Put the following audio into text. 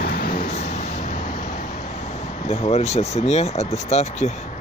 Договорились о цене, о доставке.